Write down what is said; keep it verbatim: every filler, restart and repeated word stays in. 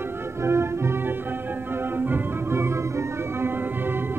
(no speech)